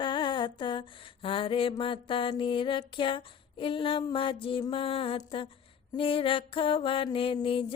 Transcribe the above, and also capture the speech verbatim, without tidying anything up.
તાત. હારે માતા નિરખ્યા ઇલમાજી માત, નિરખવાને નિજ.